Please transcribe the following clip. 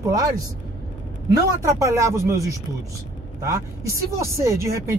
Particulares não atrapalhavam os meus estudos, tá? E se você, de repente,